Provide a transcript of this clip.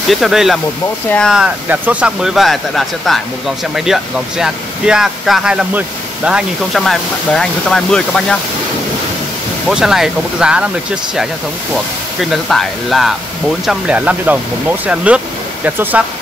Tiếp theo đây là một mẫu xe đẹp xuất sắc mới về tại Đạt Xe Tải, một dòng xe máy điện, dòng xe Kia K250 đời 2020 các bác nhá. Mẫu xe này có một giá đang được chia sẻ trên hệ thống của kênh Đạt Xe Tải là 405 triệu đồng, một mẫu xe lướt đẹp xuất sắc.